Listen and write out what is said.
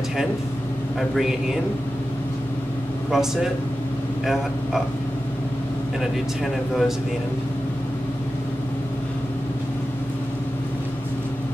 Tenth, I bring it in, cross it, out, up. And I do 10 of those at the end.